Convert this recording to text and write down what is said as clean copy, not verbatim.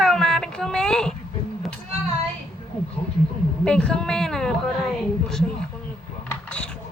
เรานะเป็นเครื่องแม่ เป็นเครื่องแม่นะเพราะเราใช้เครื่องหนึ่ง